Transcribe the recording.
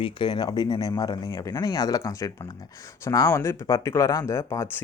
Week அப்படின்னு என்ன மாதிரி இருந்தீங்க அப்படின்னா நீங்கள் அதில் கான்சன்ட்ரேட் பண்ணுங்கள். ஸோ நான் வந்து இப்போ பர்டிகுலராக அந்த பார்ட்.